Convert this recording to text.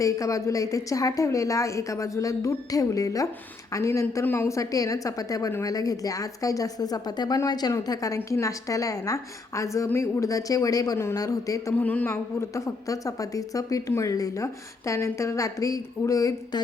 एका बाजूला इथे चहा ठेवलेला, एका बाजूला दूध ठेवलेलं आणि नंतर माऊसाठी आहे ना चपात्या बनवायला घेतल्या. आज काही जास्त चपात्या बनवायच्या नव्हत्या, कारण की नाश्त्याला आहे ना आज मी उडदाचे वडे बनवणार होते, तर म्हणून माऊपुरतं फक्त चपातीचं पीठ मळलेलं. त्यानंतर रात्री उडदाचे.